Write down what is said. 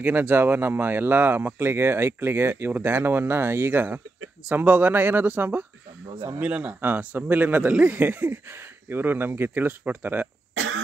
ಈಗಿನ ಜಾವ ನಮ್ಮ ಎಲ್ಲ ಮಕ್ಕಳಿಗೆ ಐಕ್ಳಿಗೆ ಇವ್ರ ಧ್ಯಾನವನ್ನು ಈಗ ಸಂಭೋಗನ ಏನದು ಸಂಭ ಸಮ್ಮಿಲನ. ಹಾಂ, ಸಮ್ಮಿಲನದಲ್ಲಿ ಇವರು ನಮಗೆ ತಿಳಿಸ್ಕೊಡ್ತಾರೆ.